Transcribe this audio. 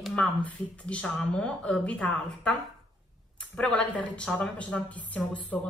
Mom fit, diciamo, vita alta, però con la vita arricciata. Mi piace tantissimo questo.